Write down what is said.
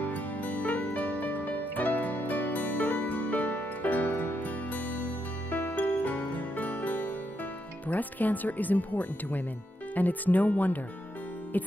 Breast cancer is important to women, and it's no wonder. It's